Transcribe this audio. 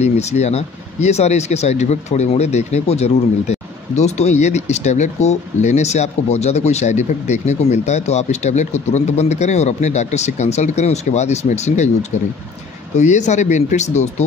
मिचली आना, ये सारे इसके साइड इफेक्ट थोड़े मोड़े देखने को ज़रूर मिलते हैं। दोस्तों यदि इस टैबलेट को लेने से आपको बहुत ज़्यादा कोई साइड इफेक्ट देखने को मिलता है तो आप इस टैबलेट को तुरंत बंद करें और अपने डॉक्टर से कंसल्ट करें, उसके बाद इस मेडिसिन का यूज करें। तो ये सारे बेनिफिट्स दोस्तों।